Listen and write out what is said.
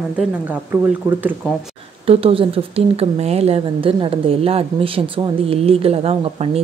வந்து நாங்கள் அப்ரூவல் கொடுத்துருக்கோம். 2015க்கு மேலே வந்து நடந்த எல்லா அட்மிஷன்ஸும் வந்து இல்லீகலாக தான் அவங்க பண்ணி.